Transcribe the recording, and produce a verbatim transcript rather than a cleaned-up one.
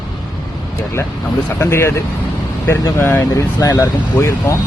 தெரியல, நம்மளுக்கு சட்டம் தெரியாது. தெரிஞ்சவங்க இந்த ரீல்ஸ்லாம் எல்லாருக்கும் போயிருக்கோம்.